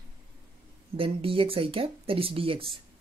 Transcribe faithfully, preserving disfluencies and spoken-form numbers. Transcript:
Then dx I cap, that is dx.